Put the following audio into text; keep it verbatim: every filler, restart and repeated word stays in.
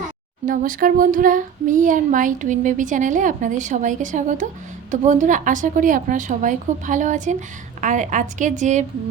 নমস্কার বন্ধুরা, me and my twin baby চ্যানেলে আপনাদের সবাইকে স্বাগত। তো বন্ধুরা, আশা করি আপনারা সবাই খুব ভালো আছেন। আর আজকে যে